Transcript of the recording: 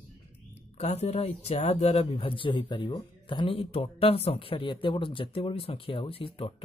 କାହା ଦ୍ୱାରା? ଏଇ 4 ଦ୍ୱାରା ବିଭାଜ୍ୟ ହେଇପାରିବ। ତାହେଲେ ଏଇ ଟୋଟାଲ ସଂଖ୍ୟାଟି ଏତେ ବଡ଼, ଯେତେ ବଡ଼ ବି ସଂଖ୍ୟା ହଉ, ସେଇ ଟୋଟାଲ।